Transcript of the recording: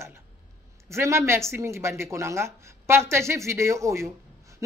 Vraiment merci mingi bandeko na nga. Partage video oyo.